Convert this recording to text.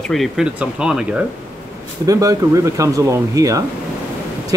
3D printed some time ago. The Bemboka River comes along here.